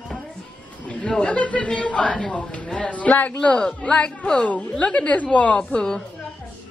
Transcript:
Look at the new one. Like, look, like Pooh. Look at this wall, Pooh.